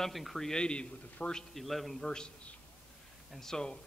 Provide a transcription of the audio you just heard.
Something creative with the first 11 verses. And so